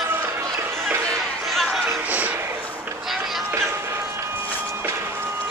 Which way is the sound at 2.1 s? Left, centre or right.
Right.